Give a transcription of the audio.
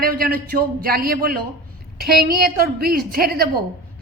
যেন চোখ জ্বালিয়ে বলল, ঠেঙিয়ে তোর বিষ ঝেড়ে দেবো।